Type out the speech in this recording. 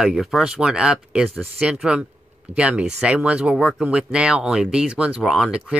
Your first one up is the Centrum gummies. Same ones we're working with now, only these ones were on the clearance.